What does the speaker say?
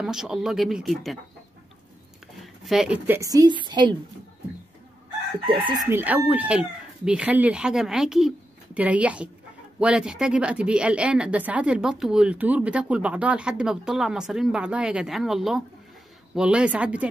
ما شاء الله جميل جدا. فالتأسيس حلو، التأسيس من الأول حلو، بيخلي الحاجة معاكي تريحك، ولا تحتاجي بقى تبقي قلقانة. ده ساعات البط والطيور بتاكل بعضها لحد ما بتطلع مصارين بعضها يا جدعان، والله والله ساعات بتعمل.